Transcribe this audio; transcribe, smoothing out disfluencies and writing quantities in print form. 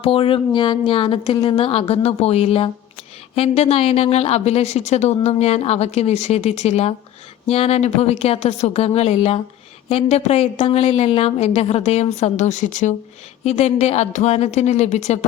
അപ്പോഴും ഞാൻ ജ്ഞാനത്തിൽ നിന്ന് അകന്നുപോയില്ല. എന്റെ നയനങ്ങൾ അഭിലഷിച്ചതൊന്നും ഞാൻ അവയ്ക്ക് നിഷേധിച്ചില്ല. ഞാൻ അനുഭവിക്കാത്ത സുഖങ്ങളില്ല. എന്റെ പ്രയത്നങ്ങളിലെല്ലാം എന്റെ ഹൃദയം സന്തോഷിച്ചു. ഇതെന്റെ അധ്വാനത്തിനു ലഭിച്ച.